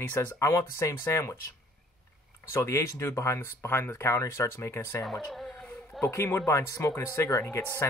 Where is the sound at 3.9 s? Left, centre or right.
Left.